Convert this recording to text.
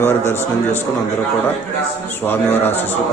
వారి దర్శనం చేసుకుని అందరూ కూడా స్వామివారి ఆశీస్సులు.